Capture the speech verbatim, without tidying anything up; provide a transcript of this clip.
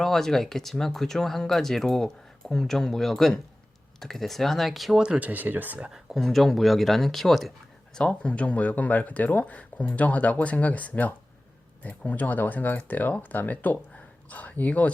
가지가 있겠지만 그중 한 가지로 공정무역은 어떻게 됐어요? 하나의 키워드를 제시해 줬어요. 공정무역이라는 키워드. 그래서 공정무역은 말 그대로 공정하다고 생각했으며, 네, 공정하다고 생각했대요. 그 다음에 또 이거.